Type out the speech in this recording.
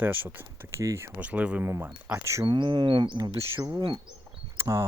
Теж от такий важливий момент. А чому в дощову?